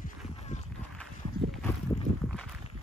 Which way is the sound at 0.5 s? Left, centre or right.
Centre.